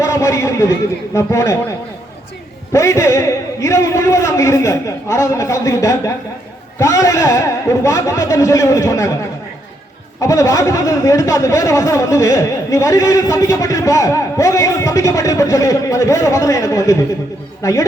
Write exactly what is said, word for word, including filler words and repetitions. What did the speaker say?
போற மாதிரி இருந்தது. நான் போனேன். போயிட்டு இரவு முழுவதும் அங்க இருந்தேன். ஆராதனை கலந்துக்கிட்டேன். காலையில ஒரு வாக்குத்தத்தம் சொல்லி ஒண்ணு சொன்னாங்க. அப்ப அந்த வாக்குத்தத்தத்தை எடுத்து அந்த வேத வசனம் வந்தது. நீ வருகையில் சபிக்கப்பட்டிருப்ப, போகையில் சபிக்கப்பட்டிருப்பன்னு சொல்லி அந்த வேத வசனம் எனக்கு வந்தது. நான்.